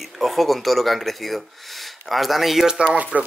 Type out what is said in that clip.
Ojo con todo lo que han crecido. Además, Dani y yo estábamos preocupados.